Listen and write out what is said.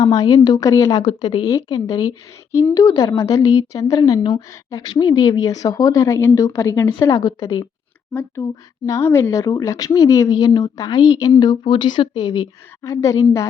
ಎಂದು ಕರೆಯಲಾಗುತ್ತದೆ. ಏಕೆಂದರೆ ಹಿಂದೂ ಧರ್ಮದಲ್ಲಿ ಚಂದ್ರನನ್ನು ಲಕ್ಷ್ಮೀ ದೇವಿಯ ಸಹೋದರ ಎಂದು ಪರಿಗಣಿಸಲಾಗುತ್ತದೆ ಮತ್ತು ನಾವೆಲ್ಲರೂ ಲಕ್ಷ್ಮೀ ದೇವಿಯನ್ನು ತಾಯಿ ಎಂದು ಪೂಜಿಸುತ್ತೇವೆ. ಆದ್ದರಿಂದ.